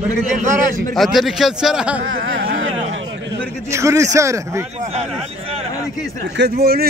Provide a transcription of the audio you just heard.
هذا اللي كان سارح. شكون اللي سارح فيك؟ كذبوا عليك.